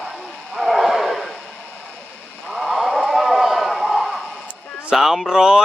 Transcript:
300